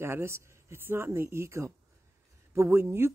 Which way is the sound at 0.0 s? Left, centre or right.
Right.